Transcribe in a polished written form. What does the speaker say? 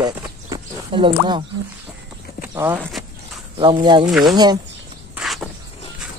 Cái lưng đúng không? Đó. Lông da cũng nhuyễn ha.